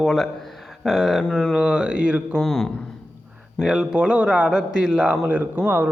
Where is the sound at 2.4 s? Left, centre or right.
Centre.